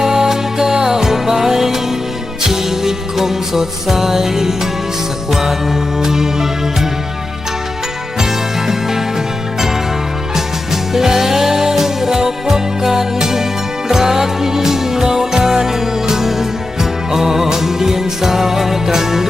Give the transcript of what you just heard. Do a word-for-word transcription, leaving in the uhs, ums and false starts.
างก้าวไป ชีวิตคงสดใส สักวัน แล้วเราพบกัน รัก เรานั้น อ่อนเดียงสากัน